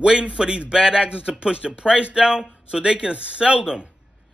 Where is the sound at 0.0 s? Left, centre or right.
Right.